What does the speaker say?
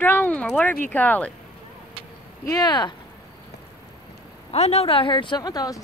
Drone or whatever you call it. Yeah. I know that I heard something. I thought it was